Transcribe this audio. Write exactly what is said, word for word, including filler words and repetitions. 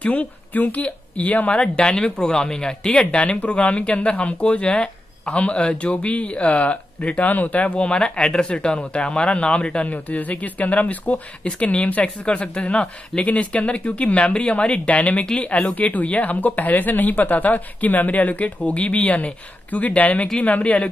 क्यों? क्योंकि ये हमारा डायनेमिक प्रोग्रामिंग है, ठीक है। डायनेमिक प्रोग्रामिंग के अंदर हमको जो है हम जो भी रिटर्न होता है वो हमारा एड्रेस रिटर्न होता है, हमारा नाम रिटर्न नहीं होता। जैसे कि इसके अंदर हम इसको इसके नेम से एक्सेस कर सकते थे ना, लेकिन इसके अंदर क्योंकि मेमोरी हमारी डायनेमिकली एलोकेट हुई है, हमको पहले से नहीं पता था कि मेमोरी एलोकेट होगी भी या नहीं, क्योंकि dynamically memory allocate.